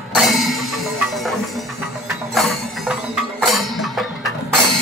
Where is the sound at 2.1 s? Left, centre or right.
Centre.